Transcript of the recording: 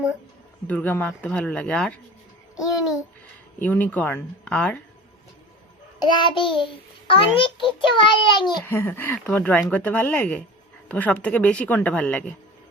দুর্গা মা আঁকতে ভালো লাগে। আর? ইউনিকর্ন। আর? অনেক কিছু ভালো লাগে। তোমার ড্রয়িং করতে ভালো লাগে? তোমার সব থেকে বেশি কোনটা ভালো লাগে?